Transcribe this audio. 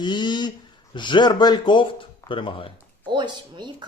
І Жербелькофт перемагає. Ось мої.